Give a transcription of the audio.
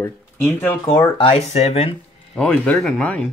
Intel Core i7. Oh, it's better than mine.